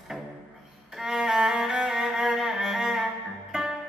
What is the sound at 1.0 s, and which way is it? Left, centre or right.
Music, centre.